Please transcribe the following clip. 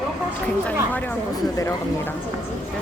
굉장히 화려한 곳으로 내려갑니다.